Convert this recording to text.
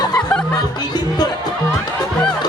Pitit to.